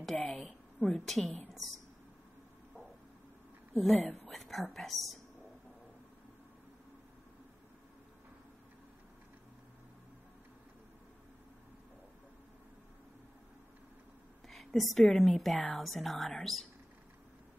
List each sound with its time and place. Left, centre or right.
0.0 s a woman's voice: centre
1.2 s a woman's voice: left
3.7 s speech: centre
14.5 s a woman's voice: centre